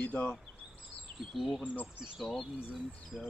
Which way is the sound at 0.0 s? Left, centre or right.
Left.